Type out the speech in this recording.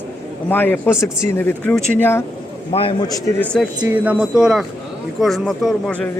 Має посекційне відключення. Маємо 4 секції на моторах, і кожен мотор може.